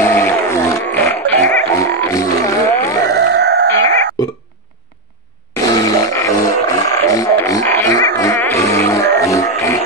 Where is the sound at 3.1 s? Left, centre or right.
Right.